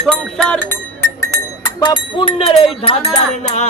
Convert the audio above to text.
সংসার পাপ পুণ্যের এই ধার ধারে না।